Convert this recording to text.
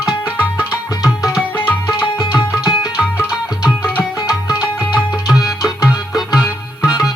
(no speech)